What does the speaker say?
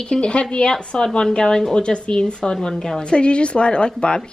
You can have the outside one going or just the inside one going. So do you just light it like a barbecue?